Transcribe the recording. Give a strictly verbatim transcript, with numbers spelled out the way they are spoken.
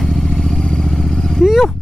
Iyo.